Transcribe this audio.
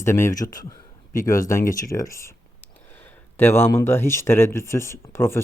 De mevcut, bir gözden geçiriyoruz. Devamında hiç tereddütsüz Profesör.